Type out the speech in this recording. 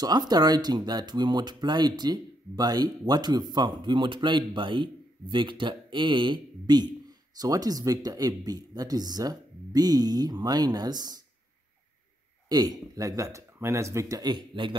So after writing that, we multiply it by what we found. We multiply it by vector AB. So what is vector AB? That is B minus A, like that, minus vector A, like that.